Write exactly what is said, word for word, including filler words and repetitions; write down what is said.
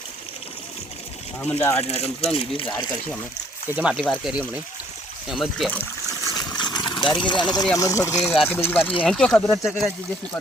હા, મને આ નકર વીડિયો વાર કરશે અમે કે જેમ આટલી વાર કરી હમણે એમ જ કહે તારી કે એને કરી એમ જ હોત કે આટલી બધી વાર એમ તો ખબર જ છે કે જે શું.